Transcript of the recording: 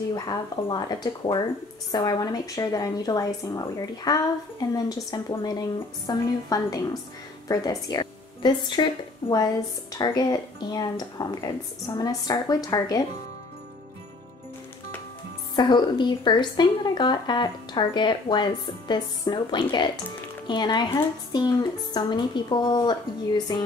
Do have a lot of decor, so I want to make sure that I'm utilizing what we already have and then just implementing some new fun things for this year. This trip was Target and HomeGoods, so I'm going to start with Target. So the first thing that I got at Target was this snow blanket, and I have seen so many people using